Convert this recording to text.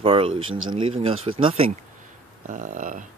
Our illusions and leaving us with nothing.